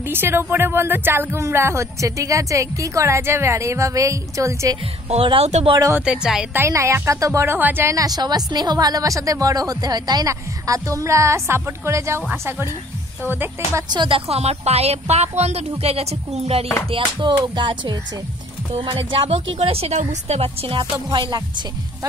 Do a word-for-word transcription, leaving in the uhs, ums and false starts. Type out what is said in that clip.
ডিশের ওপরে বন্ধ চাল কুমড়া হচ্ছে, ঠিক আছে? কি করা যাবে আর, এভাবেই চলছে। ওরাও তো বড় হতে চায়, তাই না? একা তো বড় হওয়া যায় না, সবার স্নেহ ভালোবাসাতে বড় হতে হয়, তাই না? আর তোমরা সাপোর্ট করে যাও আশা করি। তো দেখতেই পাচ্ছ, দেখো আমার পায়ে পা পর্যন্ত ঢুকে গেছে কুমড়ার ইয়েতে, এত গাছ হয়েছে। তো মানে যাবো কি করে সেটাও বুঝতে পারছি না, এত ভয় লাগছে।